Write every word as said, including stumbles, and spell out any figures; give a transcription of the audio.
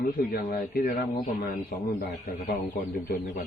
รู้สึกอย่างไรที่ได้รับงบประมาณ สองหมื่น บาทจากสภาองค์กรชุมชนจังหวัด